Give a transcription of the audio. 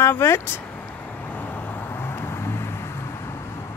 Have it.